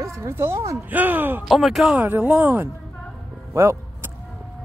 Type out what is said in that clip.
Here's the lawn. Oh my God, a lawn. Well,